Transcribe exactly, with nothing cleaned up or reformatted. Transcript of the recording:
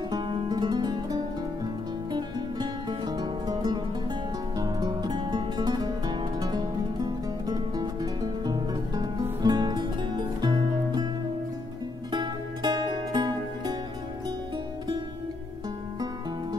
(no speech)